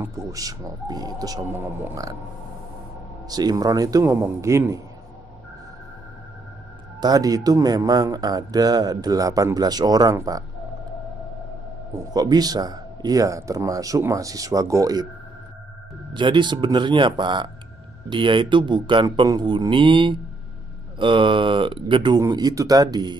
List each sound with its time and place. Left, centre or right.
0.0 s speech: centre
3.3 s speech: centre
7.0 s speech: centre
12.1 s speech: centre
16.1 s speech: centre